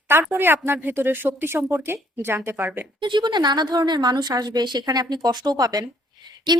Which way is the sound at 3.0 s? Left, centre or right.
Right.